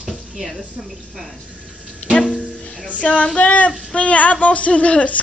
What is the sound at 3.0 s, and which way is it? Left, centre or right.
Speech, left.